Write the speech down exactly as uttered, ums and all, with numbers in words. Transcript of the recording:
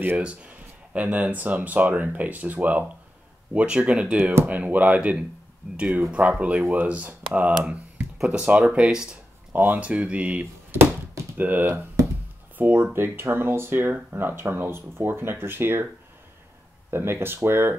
Videos, and then some soldering paste as well. What you're gonna do, and what I didn't do properly, was um, put the solder paste onto the, the four big terminals here, or not terminals, but four connectors here that make a square.